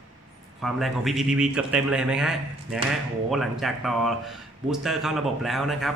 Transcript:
ความแรงของ PPTV เกือบเต็มเลยเห็นไหมฮะนะฮะโอ้หลังจากต่อ booster เข้าระบบแล้วนะครับ